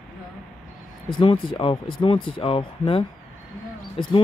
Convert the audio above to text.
Es lohnt sich auch, es lohnt sich auch, ne? Ja. Es lohnt.